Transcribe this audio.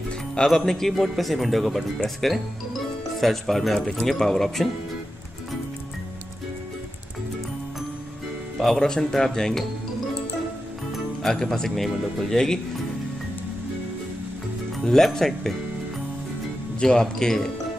आप अपने कीबोर्ड पर से विंडो का बटन प्रेस करें, सर्च बार में आप लिखेंगे power option. Power option पे आप जाएंगे, आपके पास एक नई विंडो खुल जाएगी। लेफ्ट साइड पे जो आपके